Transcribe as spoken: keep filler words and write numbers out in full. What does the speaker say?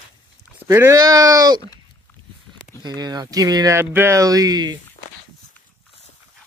Spit it out. Yeah, give me that belly.